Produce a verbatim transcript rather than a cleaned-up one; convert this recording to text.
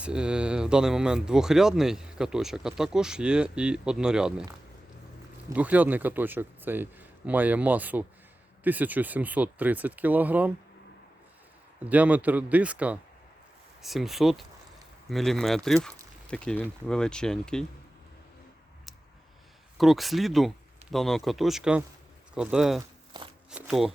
Е, В даний момент двохрядний каточок, а також є і однорядний. Двохрядний каточок цей має масу тисячу сімсот тридцять кілограмів, діаметр диска сімсот міліметрів, такий він величенький. Крок сліду даного каточка складає сто.